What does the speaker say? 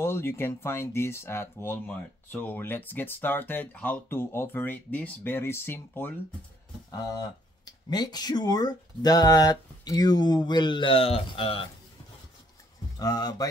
You can find this at Walmart. So let's get started. How to operate this? Very simple. Make sure that you will by